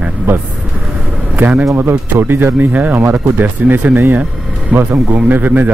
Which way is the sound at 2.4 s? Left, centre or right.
Right.